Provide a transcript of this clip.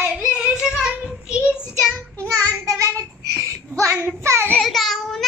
Little monkeys jumping on the bed. One fell down.